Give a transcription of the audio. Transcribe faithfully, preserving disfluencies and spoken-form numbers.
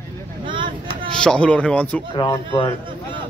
शाहुल और हिमांशु। ग्राउंड पर।